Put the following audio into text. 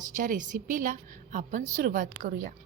आजच्या रेसिपीला आपण सुरुवात करूया.